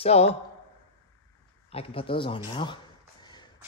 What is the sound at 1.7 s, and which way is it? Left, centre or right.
Speech, centre.